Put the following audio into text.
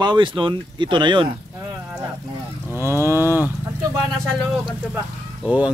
Pawis nun, ito na yon. Ah, alak. Na yan. Ah. Ang tuba nasa loob, ang tuba. Oh, ang